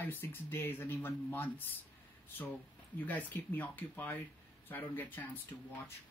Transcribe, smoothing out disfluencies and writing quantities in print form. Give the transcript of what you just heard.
5-6 days and even months. So you guys keep me occupied so I don't get a chance to watch.